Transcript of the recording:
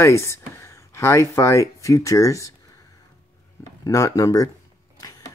Nice. Hi-Fi Futures. Not numbered.